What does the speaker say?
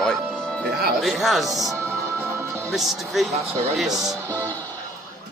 Right. It has. It has. Mr. V That's horrendous. Is.